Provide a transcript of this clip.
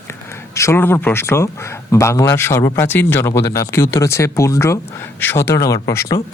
16 নম্বর প্রশ্ন, বাংলার সর্বপ্রাচীন জনপদের নাম কি? উত্তর হচ্ছে পুন্ড্র। 17 নম্বর প্রশ্ন,